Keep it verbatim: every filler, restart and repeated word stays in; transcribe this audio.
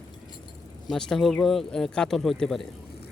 মাছটা হবো কাতল হইতে পারে।